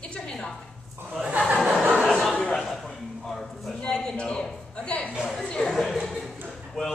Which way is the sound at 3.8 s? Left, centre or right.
Centre.